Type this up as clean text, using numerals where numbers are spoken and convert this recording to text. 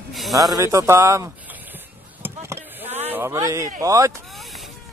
Narvi to tam. Dobrý, pojď.